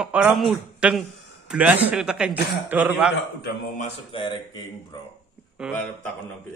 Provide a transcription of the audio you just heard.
Orang mudeng blas tekan jedor, Pak. Udah mau masuk ke ranking, bro. Arep takon nabi.